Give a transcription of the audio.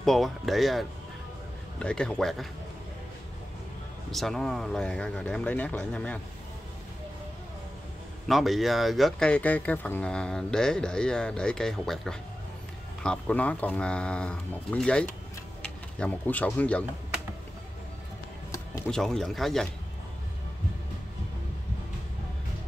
Bô á, để cái hộp quẹt á, sao nó lòe ra rồi, để em lấy nét lại nha mấy anh. Nó bị rớt cái phần đế để cây hộp quẹt rồi. Hộp của nó còn một miếng giấy và một cuốn sổ hướng dẫn. Một cuốn sổ hướng dẫn khá dày.